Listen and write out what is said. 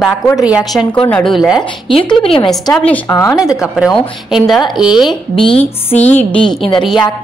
Backward ரியாக்ஷனுக்கும் நடுவில் equilibrium establish ஆனதுக்கப்புறம் இந்த A B C D இந்த.